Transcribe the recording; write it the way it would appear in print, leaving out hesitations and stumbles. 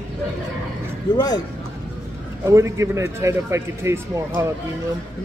You're right. I would have given it a 10 if I could taste more jalapeno.